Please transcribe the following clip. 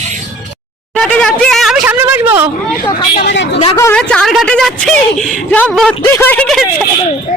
ঘাটে যাচ্ছি, আমি সামনে বসবো। দেখো আমরা চার ঘাটে যাচ্ছি, সব ভর্তি হয়ে গেছে।